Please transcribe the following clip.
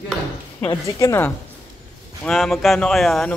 Magic yun ah. Mga magkano kaya? Ano?